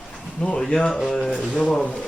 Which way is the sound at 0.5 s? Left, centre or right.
Centre.